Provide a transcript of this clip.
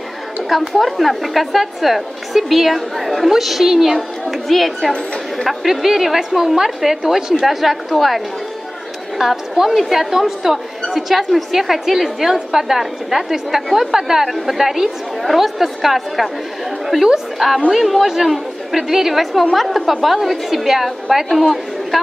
Комфортно прикасаться к себе, к мужчине, к детям. А в преддверии 8 марта это очень даже актуально. Вспомните о том, что сейчас мы все хотели сделать подарки, да, то есть такой подарок подарить просто сказка. Плюс мы можем в преддверии 8 марта побаловать себя, поэтому